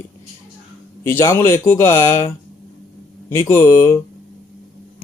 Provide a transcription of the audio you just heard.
ఈ జాములో ఎక్కువగా మీకు.